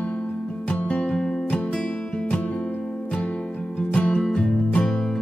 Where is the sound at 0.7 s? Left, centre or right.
Left.